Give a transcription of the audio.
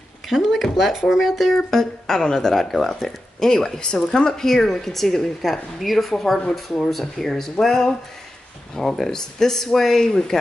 Kind of like a platform out there, but I don't know that I'd go out there. Anyway, so we'll come up here and we can see that we've got beautiful hardwood floors up here as well. All goes this way. We've got